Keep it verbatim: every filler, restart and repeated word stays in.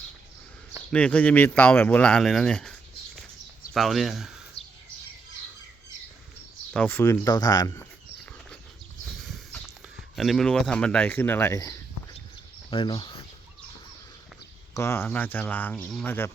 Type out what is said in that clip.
นี่ก็จะมีเตาแบบโบราณเลยนะเนี่ย เตาเนี่ย เตาฟืนเตาถ่าน อันนี้ไม่รู้ว่าทำบันไดขึ้นอะไรไว้เนาะ ก็น่าจะล้างน่าจะ